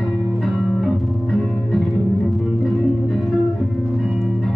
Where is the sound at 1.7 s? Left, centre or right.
Centre.